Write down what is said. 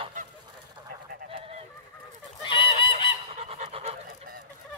(no speech)